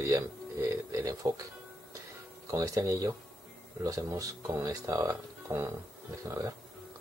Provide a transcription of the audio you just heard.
El enfoque. Con este anillo lo hacemos con esta, déjenme ver.